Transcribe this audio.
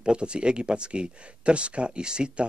Potoci Egipatski, trska i sita.